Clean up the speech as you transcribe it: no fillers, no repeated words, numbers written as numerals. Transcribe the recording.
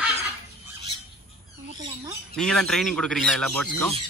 நீங்கள் தான் ட்ரைனிங் கொடுக்குறீங்களா எல்லா பேர்ட்ஸ்க்கும்?